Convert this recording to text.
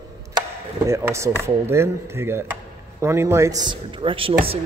They also fold in. They got running lights or directional signals.